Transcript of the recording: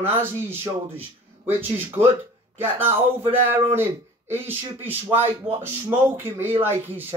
Azzy's shoulders, which is good. Get that over there on him. He should be smoking me like he's.